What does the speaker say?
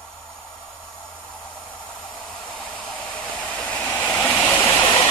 (no speech)